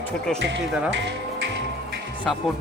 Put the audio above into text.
ছোট সুতলি দ্বারা সাপোর্ট।